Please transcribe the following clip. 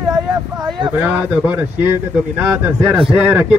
Cobrada, a bola chega, dominada, 0-0 aqui.